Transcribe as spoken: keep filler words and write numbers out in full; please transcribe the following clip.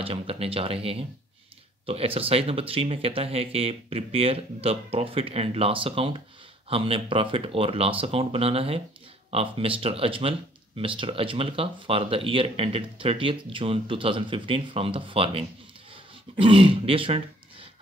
हम करने जा रहे हैं। तो exercise number three में कहता है कि prepare the profit and loss account। हमने प्रॉफिट और लॉस अकाउंट बनाना है of mister Ajmal, mister Ajmal का, for the year ended thirtieth June two thousand fifteen from the following। Dear student।